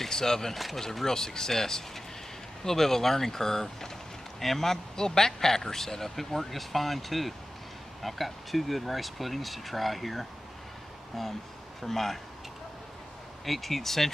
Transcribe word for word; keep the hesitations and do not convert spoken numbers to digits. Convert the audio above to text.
Oven was a real success. A little bit of a learning curve. And my little backpacker setup, it worked just fine too. I've got two good rice puddings to try here um, for my eighteenth century.